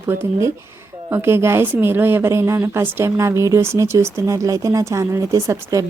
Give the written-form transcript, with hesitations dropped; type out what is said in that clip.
పోతుంది. Okay guys, మీలో ఎవరైనా ఫస్ట్ టైం నా వీడియోస్ని చూస్తున్నట్లయితే నా ఛానల్ అయితే సబ్స్క్రైబ్.